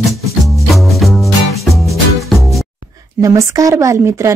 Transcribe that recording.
नमस्कार बालमित्रांनो.